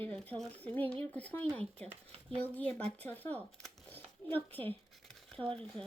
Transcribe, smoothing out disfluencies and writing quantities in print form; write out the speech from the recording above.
접었으면 이렇게 선이 나 있죠. 여기에 맞춰서 이렇게 접어주세요.